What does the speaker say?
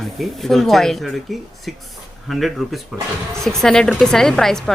మనకి ఇది Full voile. వచ్చేసరికి ₹600 పడుతుంది. ₹600 అనేది ప్రైస్.